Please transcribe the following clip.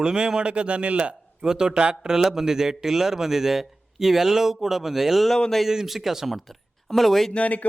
ಉಳುಮೆ ಮಾಡೋಕೆ ದನಿಲ್ಲ. ಇವತ್ತು ಟ್ರ್ಯಾಕ್ಟರ್ ಎಲ್ಲ ಬಂದಿದೆ, ಟಿಲ್ಲರ್ ಬಂದಿದೆ, ಇವೆಲ್ಲವೂ ಕೂಡ ಬಂದಿದೆ. ಎಲ್ಲ ಒಂದು 5-5 ನಿಮಿಷಕ್ಕೆ ಕೆಲಸ ಮಾಡ್ತಾರೆ. ಆಮೇಲೆ ವೈಜ್ಞಾನಿಕ.